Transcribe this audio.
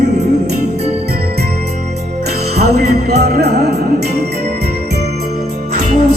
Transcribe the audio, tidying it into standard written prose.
가을바람.